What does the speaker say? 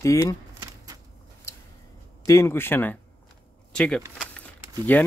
3 3 question है, ठीक है। यानी।